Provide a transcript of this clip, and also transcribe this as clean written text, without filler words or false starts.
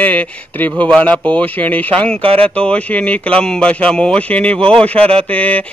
Tribhuvan पोषिणि Shankar तोषिणि क्लम्बशमोषिणि वोषरते।